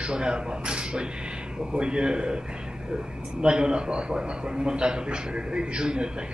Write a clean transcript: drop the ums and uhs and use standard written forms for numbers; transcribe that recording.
Sorában most, hogy nagyon akkor mondták a püspökök, ők is úgy nőttek.